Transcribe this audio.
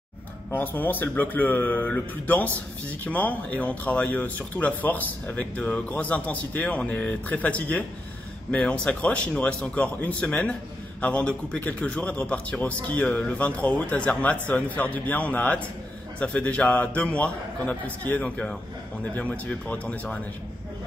Alors en ce moment, c'est le bloc le plus dense physiquement et on travaille surtout la force avec de grosses intensités. On est très fatigué, mais on s'accroche. Il nous reste encore une semaine avant de couper quelques jours et de repartir au ski le 23 août à Zermatt. Ça va nous faire du bien, on a hâte. Ça fait déjà 2 mois qu'on n'a plus skié, donc on est bien motivé pour retourner sur la neige.